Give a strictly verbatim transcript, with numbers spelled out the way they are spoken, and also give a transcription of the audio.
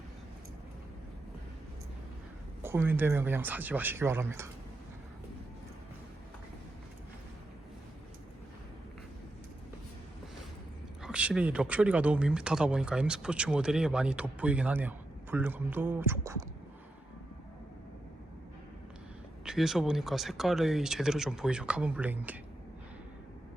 고민되면 그냥 사지 마시기 바랍니다. 확실히 럭셔리가 너무 밋밋하다 보니까 M스포츠 모델이 많이 돋보이긴 하네요. 볼륨감도 좋고 뒤에서 보니까 색깔이 제대로 좀 보이죠. 카본 블랙인 게.